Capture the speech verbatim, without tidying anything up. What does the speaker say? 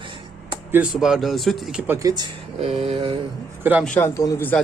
Bir su bardağı süt, iki paket e, krem şanti, onu güzel.